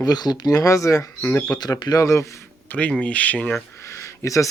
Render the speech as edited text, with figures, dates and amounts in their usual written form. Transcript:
Вихлопні гази не потрапляли в приміщення. І ця